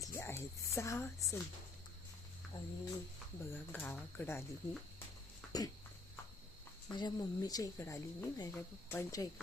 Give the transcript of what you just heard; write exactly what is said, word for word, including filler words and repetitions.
आहेत सहा सं आणि बघा, गावाकडं आली मी, माझ्या मम्मीच्या इकडं आली मी, माझ्या पप्पांच्या इकडं.